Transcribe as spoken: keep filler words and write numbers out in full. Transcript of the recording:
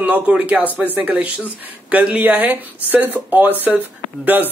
नौ करोड़ के आसपास इसने कलेक्शंस कर लिया है सिर्फ और सिर्फ दस।